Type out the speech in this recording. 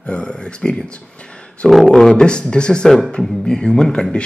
experience. So this is a human condition.